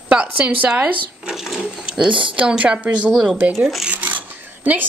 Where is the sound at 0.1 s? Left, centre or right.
Right.